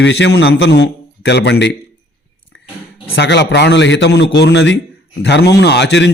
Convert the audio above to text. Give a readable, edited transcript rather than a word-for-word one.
విషయమునంతను తెలపండి. సకల ప్రాణుల హితమును కోరునది, ధర్మమును.